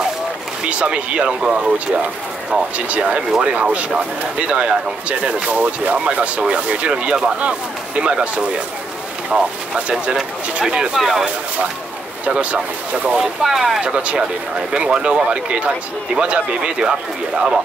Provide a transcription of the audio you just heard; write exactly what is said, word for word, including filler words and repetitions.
比啥物鱼仔拢阁较好食，吼，真正，彼毋是我咧唬啥，你当然用煎的就足好食，啊，莫共烧盐，因为这个鱼仔肉，你莫共烧盐，吼，啊煎煎的，一喙你就掉的啊，来，再阁送你，再阁予你，再阁请你，哎，免烦恼，我共你加趁钱，伫我遮卖买著较贵的啦，好无？